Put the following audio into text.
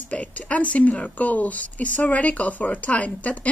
Respect and similar goals is so radical for a time that.